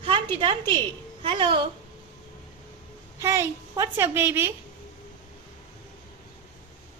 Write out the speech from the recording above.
Humpty Dumpty, hello. Hey, what's up, baby?